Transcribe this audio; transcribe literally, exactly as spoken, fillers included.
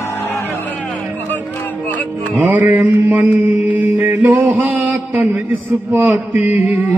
अरे मन में लोहा तन इस्पाती।